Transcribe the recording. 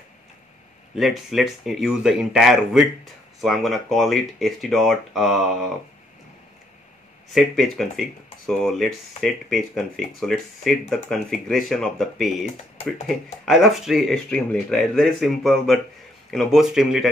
Let's use the entire width. So I'm gonna call it st dot set page config. So let's set page config. So let's set the configuration of the page. I love Streamlit, right? It's very simple, but you know, both Streamlit and